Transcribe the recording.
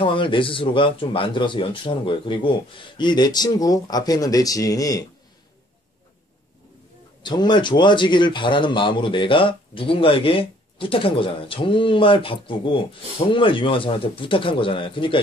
상황을 내 스스로가 좀 만들어서 연출하는 거예요. 그리고 이 내 친구 앞에 있는 내 지인이 정말 좋아지기를 바라는 마음으로 내가 누군가에게 부탁한 거잖아요. 정말 바쁘고 정말 유명한 사람한테 부탁한 거잖아요. 그러니까.